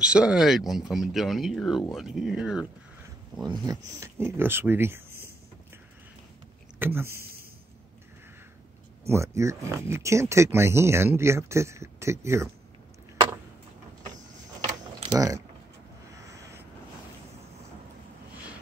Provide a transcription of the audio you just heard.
Side, one coming down here, one here, one here. Here you go, sweetie. Come on. What? You can't take my hand. You have to take here. Go ahead.